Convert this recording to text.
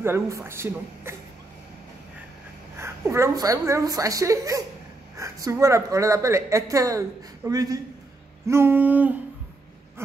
Vous allez vous fâcher, non? Vous allez vous fâcher. Souvent, on les appelle les haters. On lui dit, non.